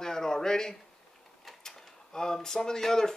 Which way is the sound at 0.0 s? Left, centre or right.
Centre.